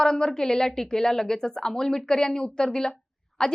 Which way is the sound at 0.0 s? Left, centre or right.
Centre.